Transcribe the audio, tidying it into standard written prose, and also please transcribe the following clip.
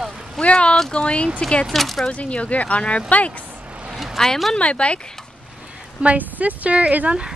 We're all going to get some frozen yogurt on our bikes. I am on my bike. My sister is on